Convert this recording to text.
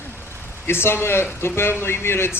І саме до певної міри.